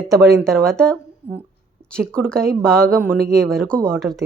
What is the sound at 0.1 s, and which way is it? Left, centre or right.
Speech, centre.